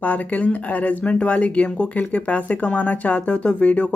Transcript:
Parking arrangement वाली game को खेल के पैसे कमाना चाहते हो तो वीडियो को।